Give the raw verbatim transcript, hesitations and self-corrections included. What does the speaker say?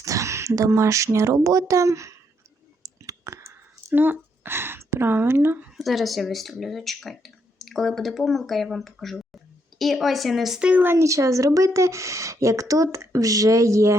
Домашня робота. Ну, правильно. Зараз я виставлю, зачекайте. Коли буде помилка, я вам покажу. І ось я не встигла нічого зробити, як тут вже є.